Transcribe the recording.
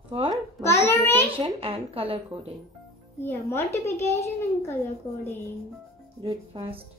For multiplication and color coding. Yeah, multiplication and color coding. Do it fast.